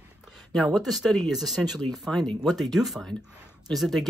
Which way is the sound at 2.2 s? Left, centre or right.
Centre.